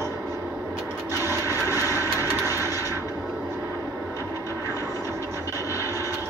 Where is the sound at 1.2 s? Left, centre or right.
Right.